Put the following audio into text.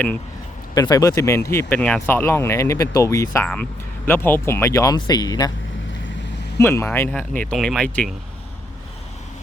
เป็นไฟเบอร์ซีเมนต์ที่เป็นงานเซาะร่องเนี่ยอันนี้เป็นตัว V3 แล้วพอผมมาย้อมสีนะ เหมือนไม้นะฮะนี่ตรงนี้ไม้จริง